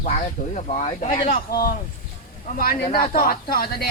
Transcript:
วางกระตุ๋ยกับบอย แล้วก็จะลอกคลอง ประมาณนี้ถ้าถอดแสดง